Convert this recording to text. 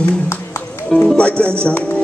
Like that, y'all.